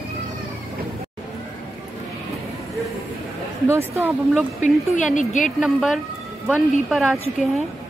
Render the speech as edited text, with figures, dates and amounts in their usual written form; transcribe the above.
दोस्तों अब हम लोग पिंटू यानी gate number 1B पर आ चुके हैं।